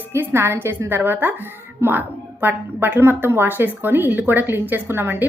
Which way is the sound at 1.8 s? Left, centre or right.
Right.